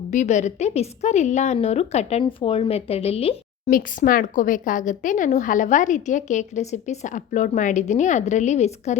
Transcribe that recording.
ಉಬ್ಬಿ ಬರುತ್ತೆ. ವಿಸ್ಕರ್ ಇಲ್ಲ ಅನ್ನೋರು cut and fold ಮೆಥಡಲ್ಲಿ mix ಮಾಡ್ಕೋಬೇಕಾಗತ್ತೆ. ನಾನು ಹಲವಾರು ರೀತಿಯ cake recipes upload ಮಾಡಿದ್ದೀನಿ. ಅದರಲ್ಲಿ ವಿಸ್ಕರ್.